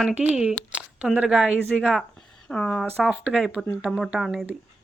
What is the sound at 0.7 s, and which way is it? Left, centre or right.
Speech, right.